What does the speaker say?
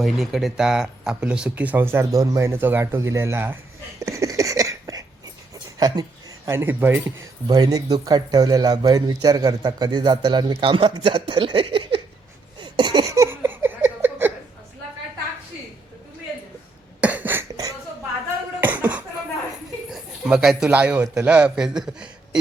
बहिणीकडे ता आपलो सुखी संसार 2 महिन्याचो गाठो गेलेला आणि आणि बहिणीक दुःखात ठेवलेला. बहीण विचार करता कधी जातला आणि मी कामाक जातले. असला काय टाकशील तर तू मेलीस. तू असं बाजार उघडं टाकतो ना. मग काय तू लाईव्ह होत फेस.